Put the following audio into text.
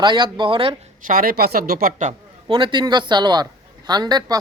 2.5 হাত বহরের 5.5 হাত দোপাট্টা, 2.75 গজ সালোয়ার, 100।